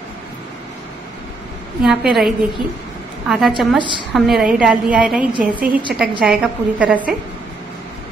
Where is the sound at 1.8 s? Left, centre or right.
Centre.